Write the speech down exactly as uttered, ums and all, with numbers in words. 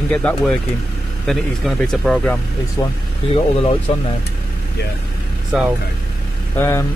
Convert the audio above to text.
Can get that working, then it is going to be to program this one, because you've got all the lights on now. Yeah. So, Okay. um,